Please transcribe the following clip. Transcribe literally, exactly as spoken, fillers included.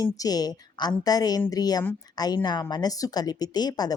అంతరేంద్రియం అయిన మనస్సు కలిపితే పదకొండు.